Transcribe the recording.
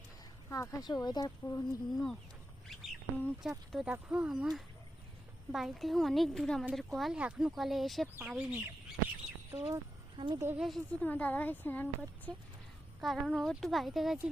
আকাশে ওয়েদার পুরো নিম্ন নিম্নচাপ। তো দেখো আমার বাড়িতে অনেক দূর আমাদের কল, এখনও কলে এসে পারিনি। তো আমি দেখে এসেছি তোমার দাদাভাই স্নান করছে, কারণ ও একটু বাড়িতে গেছে।